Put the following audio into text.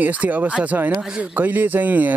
यस्तै अवस्था छ हैन? कहिले चाहिँ?